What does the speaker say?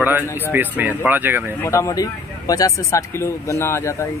बड़ा स्पेस में है, बड़ा जगह में है। मोटा मोटी 50 से 60 किलो गन्ना आ जाता है।